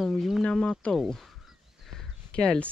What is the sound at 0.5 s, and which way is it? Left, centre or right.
Speech, left.